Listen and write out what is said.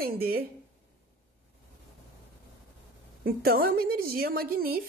Então, é uma energia magnífica.